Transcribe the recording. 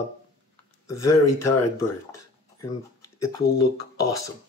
very tired bird, and it will look awesome.